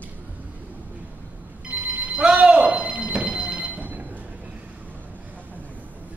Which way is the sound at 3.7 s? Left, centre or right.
Right.